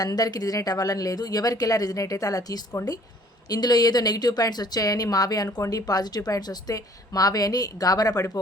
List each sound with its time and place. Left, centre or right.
0.0 s speech: left